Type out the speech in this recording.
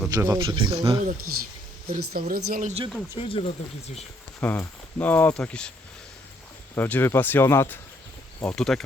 Drzewa przepiękne. Jakiś restauracja, ale gdzie to przyjedzie na takie coś? Ha, no, to jakiś prawdziwy pasjonat. O, tutaj.